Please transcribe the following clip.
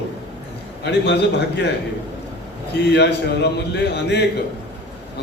आणि माझं भाग्य आहे की या शहरामधले अनेक.